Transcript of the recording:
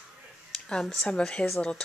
Some of his little